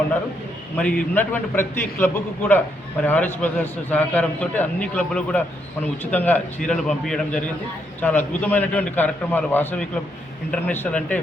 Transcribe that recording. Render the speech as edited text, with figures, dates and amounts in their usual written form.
ఉన్నారు. మరి ఉన్నటువంటి ప్రతి క్లబ్కు కూడా మరి ఆర్ఎస్ బ్రదర్స్ సహకారంతో అన్ని క్లబ్బులు కూడా మనం ఉచితంగా చీరలు పంపించడం జరిగింది. చాలా అద్భుతమైనటువంటి కార్యక్రమాలు వాసవి క్లబ్ ఇంటర్నేషనల్ అంటే.